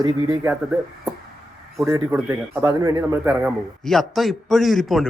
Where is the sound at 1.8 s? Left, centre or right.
Centre.